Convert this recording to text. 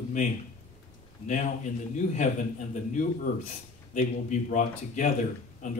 Man. Now in the new heaven and the new earth, they will be brought together under